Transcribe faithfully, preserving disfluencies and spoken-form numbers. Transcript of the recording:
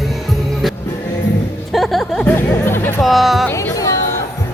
Thank you po. Thank you po.